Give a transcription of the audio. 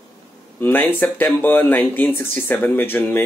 9 सितंबर 1967 में जन्मे।